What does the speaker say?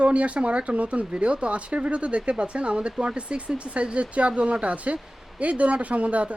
তো নিয়ে আসলাম আরও একটা নতুন ভিডিও। তো আজকের ভিডিওতে দেখতে পাচ্ছেন আমাদের 26 ইঞ্চি সাইজের চেয়ার দোলনাটা আছে। এই দোলনাটা সম্বন্ধে।